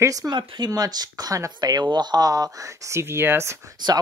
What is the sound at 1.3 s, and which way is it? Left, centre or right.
Speech, right.